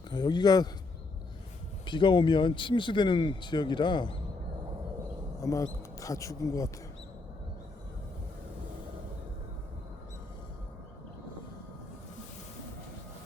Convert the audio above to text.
여기가 비가 오면 침수되는 지역이라 아마 다 죽은 것 같아요.